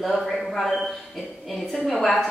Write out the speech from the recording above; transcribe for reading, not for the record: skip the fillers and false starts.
Love Redken products, and it took me a while to